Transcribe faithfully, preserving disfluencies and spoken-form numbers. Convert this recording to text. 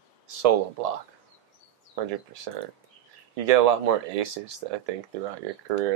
Solo block, hundred percent. You get a lot more aces, I think, throughout your career.